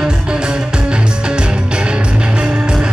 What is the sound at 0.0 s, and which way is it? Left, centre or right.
Music, centre.